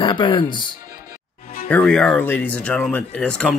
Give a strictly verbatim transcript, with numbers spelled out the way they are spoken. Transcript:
Happens. Here we are, ladies and gentlemen. It has come